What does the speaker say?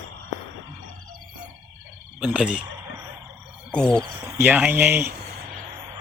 เพิ่นก็สิ กู้ยาให้ไง